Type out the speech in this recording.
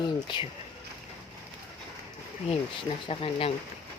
Finch. Finch, nasa kanilang.